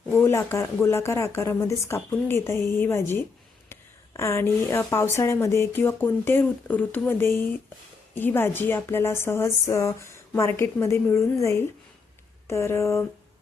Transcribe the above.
गोलाकार आकारामध्येच कापून घेत आहे ही भाजी. आणि पावसाळ्यामध्ये किंवा कोणत्याही ऋतूमध्येही ही भाजी आपल्याला सहज मार्केटमध्ये मिळून जाईल. तर.